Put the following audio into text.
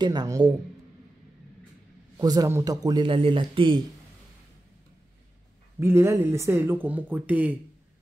Nango kozala moto akolelalela te, bilelalela esa eloko moko te.